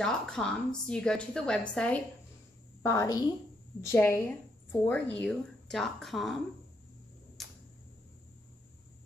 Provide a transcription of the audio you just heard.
.com. So you go to the website, bodyj4u.com.